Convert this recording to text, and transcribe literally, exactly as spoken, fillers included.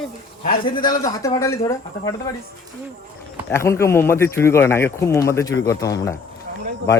হ্যাঁ, সেদিন তাহলে তো হাতে ফাটালি ধরে। হাতে ফাটাতে পারিস। এখন কেউ মোমবাতি চুরি করে না, আগে খুব মোমবাতি চুরি করতাম আমরা।